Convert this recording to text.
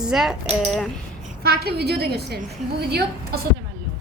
Size Farklı bir video da gösterelim. Bu video taso temelli olsun.